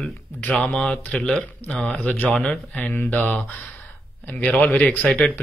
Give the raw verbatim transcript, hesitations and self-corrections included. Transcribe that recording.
Drama thriller as a genre, and and we're all very excited.